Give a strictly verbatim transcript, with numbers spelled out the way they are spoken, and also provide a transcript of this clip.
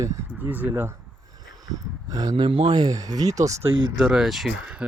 Дізеля е, немає. Віто стоїть, до речі.